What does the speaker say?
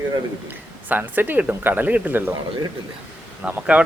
Sunset കിട്ടും, കടൽ കിട്ടില്ലല്ലോ. കിട്ടില്ല. നമുക്കവിടെ.